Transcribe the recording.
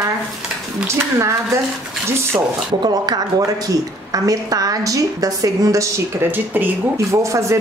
De nada de sova. Vou colocar agora aqui a metade da segunda xícara de trigo e vou fazer